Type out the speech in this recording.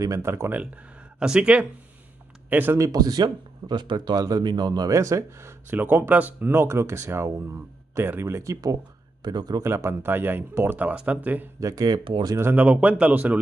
Experimentar con él. Así que esa es mi posición respecto al Redmi Note 9S. Si lo compras, no creo que sea un terrible equipo, pero creo que la pantalla importa bastante, ya que por si no se han dado cuenta, los celulares